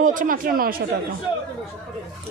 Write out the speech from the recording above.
হচ্ছে মাত্র 900 টাকা।